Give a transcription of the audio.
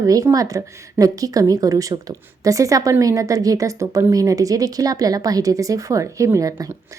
वेग मात्र नक्की कमी करू शकतो. तसेच आपण मेहनत तर घेत असतो, पण मेहनतीचे देखील आपल्याला पाहिजे तसे फळ हे मिळत नाही.